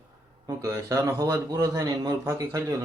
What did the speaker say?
શું કહેવાય, ચાનો હવાજ પૂરો થાય ને મારું ફાંકી ખાઈ લ્યો.